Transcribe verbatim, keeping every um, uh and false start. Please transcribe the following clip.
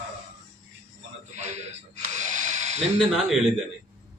ಅಮಾನತು ಮಾಡಿದ್ದಾರೆ ಸರ್. ನಿನ್ನೆ ನಾನು ಹೇಳಿದ್ದೇನೆ.